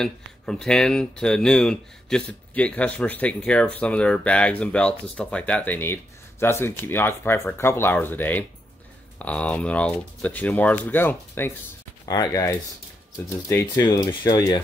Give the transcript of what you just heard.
From 10 to noon just to get customers taken care of some of their bags and belts and stuff like that they need. So that's going to keep me occupied for a couple hours a day. And I'll let you know more as we go. Thanks. All right, guys. Since it's day two, let me show you.